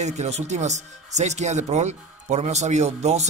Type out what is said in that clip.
Que las últimas 6 quinielas de Progol, por lo menos ha habido 12.